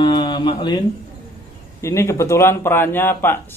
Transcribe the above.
Maklin. Ini kebetulan perannya Pak.